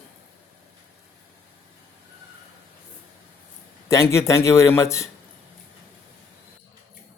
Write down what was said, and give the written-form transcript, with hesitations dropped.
Thank you, thank you very much.